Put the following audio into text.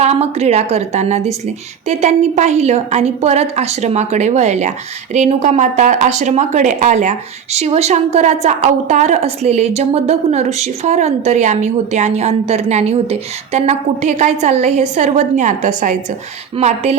कामक्रीडा करताना दिसले. ते त्यांनी पाहिलं आणि परत आश्रमाकडे वळल्या. रेणुका माता आश्रमाकडे आल्या. शिवशंकराचा अवतार असलेले जमदग्न ऋषी फार अंतर्यामी होते आणि अंतर्ज्ञानी होते. त्यांना कुठे काय चाललंय हे सर्व ज्ञात असायचं. मातेला.